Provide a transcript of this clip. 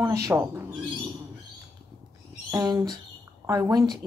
Shop, and I went